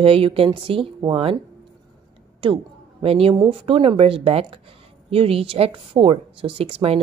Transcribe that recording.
Here you can see 1, 2. When you move two numbers back, you reach at 4. So 6 minus